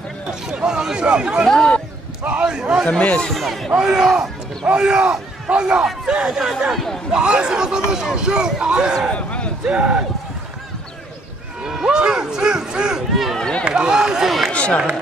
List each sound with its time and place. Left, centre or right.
0.3 s a man's voice: centre
3.3 s speech: centre
3.7 s speech: centre
6.7 s speech: centre
7.1 s speech: centre
9.1 s a sound: left
9.7 s speech: right
11.6 s speech: centre
13.1 s speech: centre
13.4 s speech: centre
13.7 s speech: centre
14.5 s run: left